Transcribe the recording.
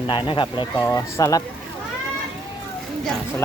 ได้นะครับ แล้วก็สลัด